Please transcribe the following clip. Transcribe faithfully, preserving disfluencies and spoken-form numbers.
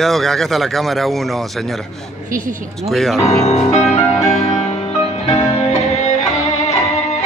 Cuidado que acá está la cámara uno, señora. Sí, sí, sí. Cuidado.